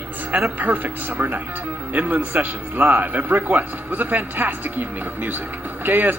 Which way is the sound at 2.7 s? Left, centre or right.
Right.